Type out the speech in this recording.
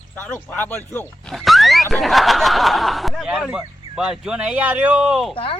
તારો ભા બળજો. યાર, બળજો નહીં આર્યો. તાણ?